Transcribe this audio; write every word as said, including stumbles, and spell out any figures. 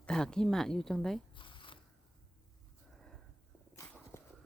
ตากหิมะอยู่จั่งใด